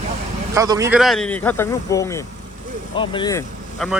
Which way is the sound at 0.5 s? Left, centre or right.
Centre.